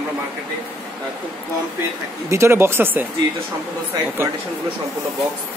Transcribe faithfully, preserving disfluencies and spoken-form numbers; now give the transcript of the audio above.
আমরা মার্কেটে খুব কম পেয়ে থাকি। ভিতরে বক্স আছে? জি, এটা সম্পূর্ণ সাইড পার্টিশন গুলো সম্পূর্ণ বক্স।